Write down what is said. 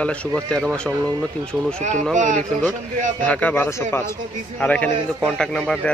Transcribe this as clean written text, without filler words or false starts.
সুভাষ 13 মাস সংলগ্ন 369 নং elephant road, Dhaka 1205। আর এখানে কিন্তু কন্ট্যাক্ট নাম্বার দেওয়া।